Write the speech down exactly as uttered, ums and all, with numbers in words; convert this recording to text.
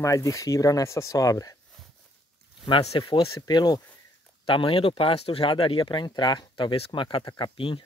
Mais de fibra nessa sobra. Mas se fosse pelo tamanho do pasto já daria para entrar, talvez com uma cata-capim.